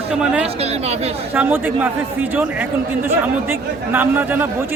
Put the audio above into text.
বর্তমানে সামুদ্রিক মাছের সিজন, এখন কিন্তু সামুদ্রিক নাম না জানা।